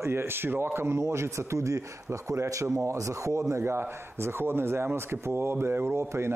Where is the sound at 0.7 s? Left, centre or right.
Right.